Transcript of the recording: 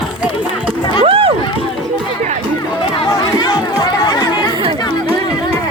Woo!